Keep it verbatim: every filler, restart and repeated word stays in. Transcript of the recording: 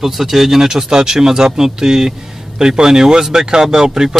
Podstate jediné, čo stačí, mať zapnutý pripojený U S B kábel, pripojený.